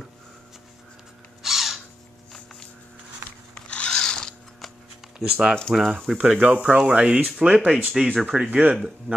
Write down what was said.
Just like when we put a GoPro, these FlipHDs are pretty good, but